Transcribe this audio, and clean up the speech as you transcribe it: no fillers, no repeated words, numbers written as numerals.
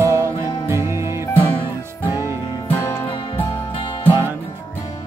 Calling me from his favorite climbing tree.